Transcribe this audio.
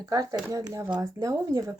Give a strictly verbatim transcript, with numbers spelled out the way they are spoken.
Карта дня для вас. Для овнів.